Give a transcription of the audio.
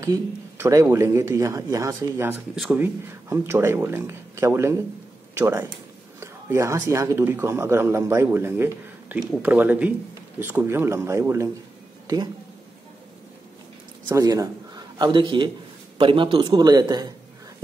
की चौड़ाई बोलेंगे तो यहाँ से यहाँ से इसको भी हम चौड़ाई बोलेंगे। क्या बोलेंगे? चौड़ाई। यहाँ से यहाँ की दूरी को हम अगर हम लंबाई बोलेंगे तो ये ऊपर वाले भी इसको भी हम लंबाई बोलेंगे। ठीक है, समझिए ना। अब देखिए परिमाप तो उसको बोला जाता है।